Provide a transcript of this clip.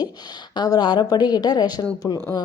ஒரு அரைப்படி கிட்ட ரேஷன்.